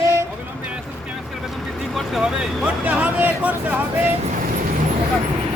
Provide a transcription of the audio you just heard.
অবিলম্বে এসএসকেএমএস এর বেতন বৃদ্ধি করতে হবে। করতে হবে, করতে হবে।